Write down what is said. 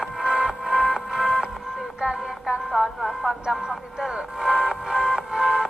สื่อการเรียนการสอนหน่วยความจำคอมพิวเตอร์